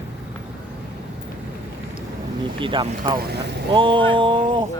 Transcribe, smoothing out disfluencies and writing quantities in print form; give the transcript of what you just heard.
มีพี่ดำเข้านะ โอ้